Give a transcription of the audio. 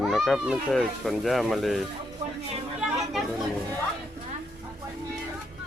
นะครับ ไม่ใช่สวนหญ้ามาเลย รุ่นนี้